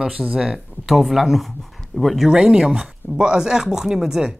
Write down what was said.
שזה טוב לנו, uranium. אז איך בוחנים את זה?